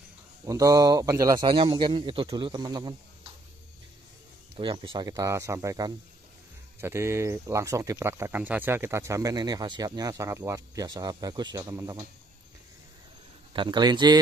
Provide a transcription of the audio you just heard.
Untuk penjelasannya mungkin itu dulu teman-teman. Itu yang bisa kita sampaikan. Jadi langsung dipraktekkan saja, kita jamin ini khasiatnya sangat luar biasa bagus ya teman-teman. Dan kelinci.